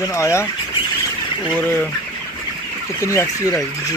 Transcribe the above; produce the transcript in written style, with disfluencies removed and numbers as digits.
आया और कितनी एक्सीर आई जी।